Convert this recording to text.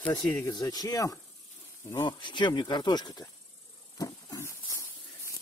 Соседи говорят, зачем? Но с чем мне картошка-то?